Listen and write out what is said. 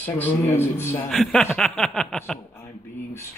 Sexy as it sounds. So I'm being.